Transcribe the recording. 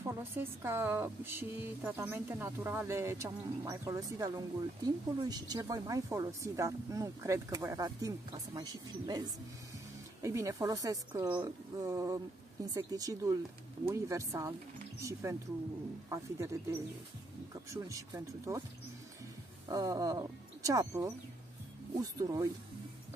Folosesc ca și tratamente naturale ce am mai folosit de-a lungul timpului și ce voi mai folosi, dar nu cred că voi avea timp ca să mai și filmez. Ei bine, folosesc insecticidul universal și pentru afidele de căpșuni și pentru tot, ceapă, usturoi.